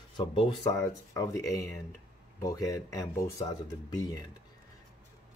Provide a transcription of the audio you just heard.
So both sides of the A end bulkhead and both sides of the B end.